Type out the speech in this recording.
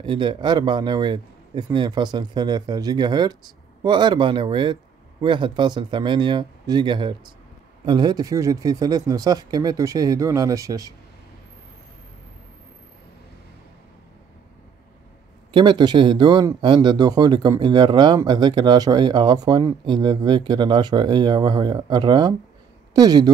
إلى 4 نواة 2.3 جيجا هرتز و4 نواة 1.8 جيجا هرتز. الهاتف يوجد في 3 نسخ كما تشاهدون على الشاشة. كما تشاهدون عند دخولكم إلى ال RAM، الذاكرة العشوائية، عفوا إلى الذاكرة العشوائية وهي ال RAM، تجدون.